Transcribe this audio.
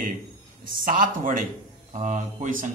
7 વડે કોઈ સંખ્યા.